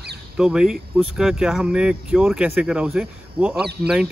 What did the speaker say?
तो भाई उसका क्या हमने क्योर कैसे करा उसे, वो अब 90।